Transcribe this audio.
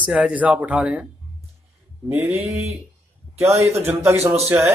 है जिसे आप उठा रहे हैं? मेरी क्या, ये तो जनता की समस्या है।